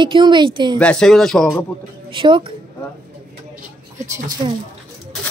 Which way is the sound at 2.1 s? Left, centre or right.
Right.